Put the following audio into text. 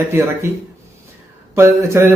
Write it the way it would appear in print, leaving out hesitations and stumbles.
ഇറക്കി. ഇപ്പൊ ചിലർ